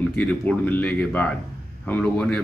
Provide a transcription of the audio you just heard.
उनकी रिपोर्ट मिलने के बाद हम लोगों ने।